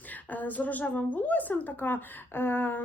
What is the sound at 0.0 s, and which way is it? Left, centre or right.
A woman's voice, left.